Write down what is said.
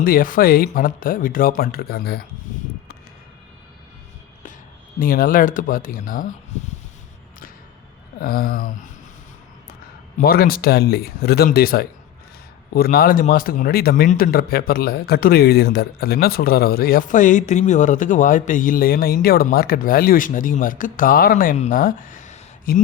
வந்து எஃப்ஐஐ பணத்தை விட்ரா பண்ணிட்டுருக்காங்க. நீங்கள் நல்லா எடுத்து பார்த்தீங்கன்னா, Morgan Stanley rhythm Desai ஒரு 4-5 மாதத்துக்கு முன்னாடி த மின்ட்டுன்ற பேப்பரில் கட்டுரை எழுதியிருந்தார். அதில் என்ன சொல்கிறார் அவர், எஃப்ஐஐ திரும்பி வர்றதுக்கு வாய்ப்பே இல்லை, ஏன்னா இந்தியாவோட மார்க்கெட் வேல்யூவேஷன் அதிகமாக இருக்குது. காரணம் என்ன,